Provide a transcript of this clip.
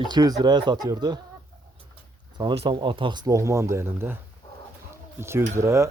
200 liraya satıyordu. Sanırsam Atax Lohman da elinde. 200 liraya.